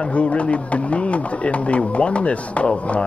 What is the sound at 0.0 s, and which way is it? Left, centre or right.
Speech, left.